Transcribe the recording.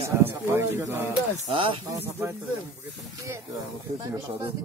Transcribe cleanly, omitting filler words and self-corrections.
Sampai juga. Hah?